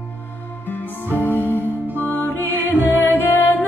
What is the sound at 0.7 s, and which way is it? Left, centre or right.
Music, left.